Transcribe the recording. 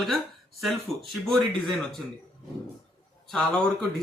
Self shibori design వచ్చింది. చాలా వరకు.